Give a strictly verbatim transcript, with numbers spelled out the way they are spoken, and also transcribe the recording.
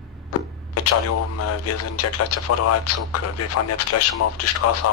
Charlie oben, wir sind ja gleich der vordere Halbzug. Wir fahren jetzt gleich schon mal auf die Straße.